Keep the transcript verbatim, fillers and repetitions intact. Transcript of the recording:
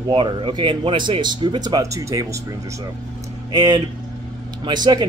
Water, okay? And when I say a scoop, it's about two tablespoons or so. And my second